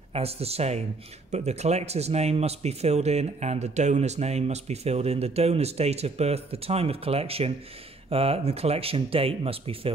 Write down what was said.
as the same. But the collector's name must be filled in and the donor's name must be filled in. The donor's date of birth, the time of collection, the collection date must be filled.